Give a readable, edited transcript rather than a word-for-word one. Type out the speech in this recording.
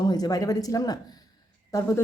হয়েছে, বাইরে বাইরে ছিলাম না। তারপর তো।